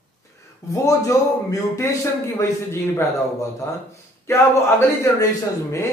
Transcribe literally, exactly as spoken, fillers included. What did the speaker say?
वो जो म्यूटेशन की वजह से जीन पैदा हुआ था, क्या वो अगली जनरेशन में?